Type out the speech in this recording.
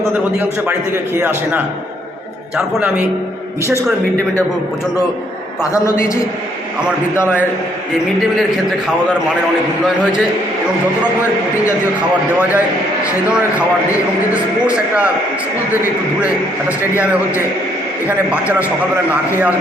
তাদের অধিকাংশ বাড়ি থেকে খেয়ে আসে না, যার ফলে আমি বিশেষ করে মিড ডে মিলটার উপর প্রচণ্ড প্রাধান্য দিয়েছি। আমার বিদ্যালয়ের এই মিড ডে মিলের ক্ষেত্রে খাওয়া দাওয়ার মানের অনেক উন্নয়ন হয়েছে এবং যত রকমের প্রোটিন জাতীয় খাবার দেওয়া যায় সেই ধরনের খাবার দিই। এবং যেহেতু স্পোর্টস একটা স্কুল থেকে একটু দূরে একটা স্টেডিয়ামে হচ্ছে, এখানে বাচ্চারা সকালবেলা না খেয়ে আসবে।